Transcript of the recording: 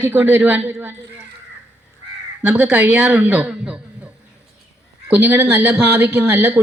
കൊണ്ടുവരുവാൻ നമുക്ക് കഴിയാറുണ്ടോ? കുഞ്ഞുങ്ങളുടെ നല്ല ഭാവിക്കും നല്ല.